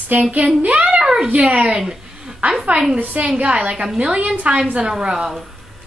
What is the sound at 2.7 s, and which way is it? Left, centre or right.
A woman's voice, right.